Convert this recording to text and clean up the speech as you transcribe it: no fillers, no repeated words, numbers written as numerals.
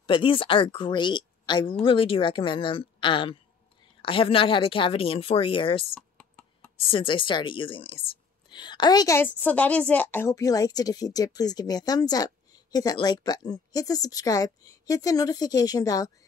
But these are great. I really do recommend them. I have not had a cavity in 4 years since I started using these. All right, guys, so that is it. I hope you liked it. If you did, please give me a thumbs up. Hit that like button. Hit the subscribe. Hit the notification bell.